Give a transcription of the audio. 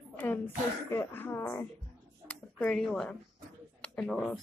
And Prescott High, a pretty one, and a little.